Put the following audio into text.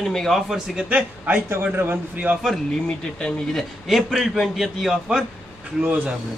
ನಿಮಗೆ ಆಫರ್ ಸಿಗುತ್ತೆ. ಐದು ತಗೊಂಡ್ರೆ ಒಂದು free offer, limited time ಇದೆ. ಏಪ್ರಿಲ್ 20 ಈ ಆಫರ್ ಕ್ಲೋಸ್ ಆಗ್ಬಿಡುತ್ತೆ.